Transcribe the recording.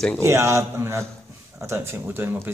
Single. Yeah, I mean, I don't think we'll do any more business.